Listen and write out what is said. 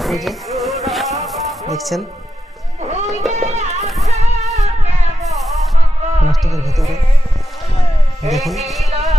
এই যে দেখছেন প্লাস্টিকের ভিতরে দেখুন।